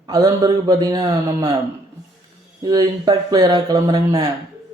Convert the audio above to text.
அதன் பிறகு பார்த்திங்கன்னா நம்ம இது இம்பேக்ட் பிளேயராக கிளம்புறாங்கன்னு.